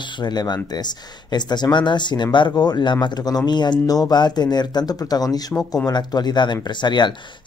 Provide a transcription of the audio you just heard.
Relevantes. Esta semana, sin embargo, la macroeconomía no va a tener tanto protagonismo como la actualidad empresarial.